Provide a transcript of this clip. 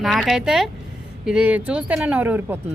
నాకైతే ఇది చూస్తేనే నోరు ఊరిపోతుంది.